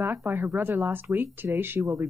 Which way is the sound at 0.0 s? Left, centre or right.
Right.